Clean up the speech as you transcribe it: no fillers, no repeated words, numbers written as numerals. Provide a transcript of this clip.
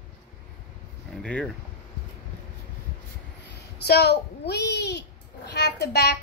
Right here. So we have to back